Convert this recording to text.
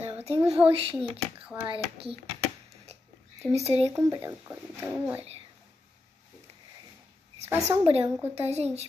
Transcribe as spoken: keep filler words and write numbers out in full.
Eu tenho um roxinho aqui, claro, aqui, que eu misturei com branco. Então, olha. Vocês passam branco, tá, gente?